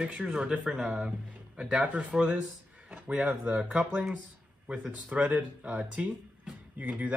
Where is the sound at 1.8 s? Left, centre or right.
Right.